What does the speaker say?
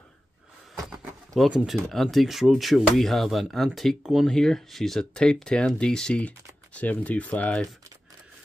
Welcome to the Antiques Roadshow. We have an antique one here. She's a Type 10 DC 725.